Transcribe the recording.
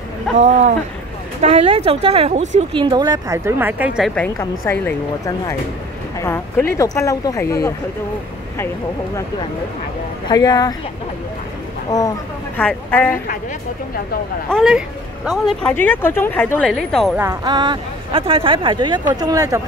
哦，但係咧就真係好少見到咧排隊買雞仔餅咁犀利喎，真係嚇。佢呢度不嬲都係。不過佢都係好好噶，叫人唔好排嘅。啲人都係要排。哦，排。排咗一個鐘有多㗎啦。哦，你排咗一個鐘排到嚟呢度嗱，阿太太排咗一個鐘咧就。